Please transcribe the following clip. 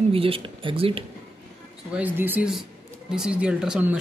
We just exit. So guys, this is the ultrasound machine.